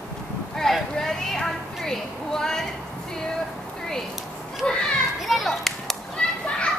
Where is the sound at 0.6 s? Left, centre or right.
Centre.